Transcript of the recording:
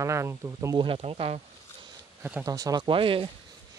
Jalan tuh tumbuhna tangkal. Tangkal salak wae.